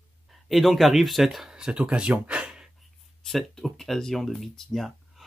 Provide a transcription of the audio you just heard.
Et donc arrive cette occasion. Cette occasion de Vitinha.